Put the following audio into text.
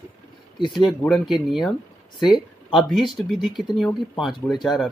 इसलिए गुणन के नियम से अभीष्ट विधि कितनी होगी, 5 गुणे 4।